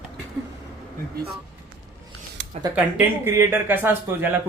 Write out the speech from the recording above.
आता content creator कसा असतो, ज्याला.